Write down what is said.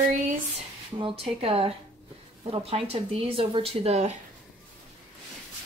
And we'll take a little pint of these over to the